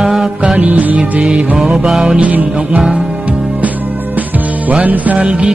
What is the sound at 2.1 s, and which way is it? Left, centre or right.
Music, right.